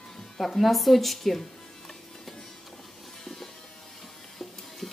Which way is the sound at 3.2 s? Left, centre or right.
Centre.